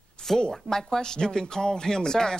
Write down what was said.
Four. My question. You can call him and ask.